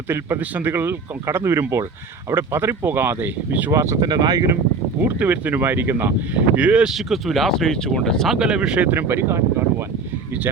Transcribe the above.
പ്രതിസന്ധികൾ കടന്നു വരുമ്പോൾ അവിടെ പതറിപ്പോകാതെ വിശ്വാസത്തിന്റെ നായകനും പൂർത്തിവരുത്തനുമായിരിക്കുന്ന യേശു ക്രിസ്തുവിൽ ആശ്രയിച്ചുകൊണ്ട് സകല വിഷയത്തിനും പരിഹാരം കാണുവാൻ ഈ.